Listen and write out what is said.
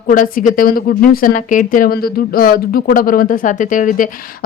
ಕೂಡ ಸಿಗುತ್ತೆ. ಒಂದು ಗುಡ್ ನ್ಯೂಸ್ ಅನ್ನ ಕೇಳ್ತೀರಾ. ಒಂದು ದುಡ್ಡು ಕೂಡ ಬರುವಂತ ಸಾಧ್ಯತೆಗಳಿದೆ.